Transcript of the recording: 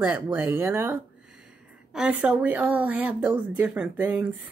That way, you know? And so we all have those different things.